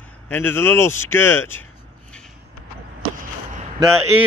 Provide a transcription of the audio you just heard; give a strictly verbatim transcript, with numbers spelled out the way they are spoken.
And there's a little skirt. Now,